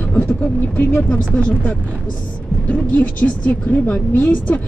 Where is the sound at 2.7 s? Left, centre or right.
Left.